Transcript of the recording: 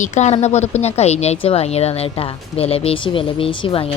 ഈ കാണുന്ന പുതപ്പ് ഞാൻ കഴിഞ്ഞ ആഴ്ച വാങ്ങിയതാണ് കേട്ടാ. വിലപേശി വിലപേശി വാങ്ങിയത്.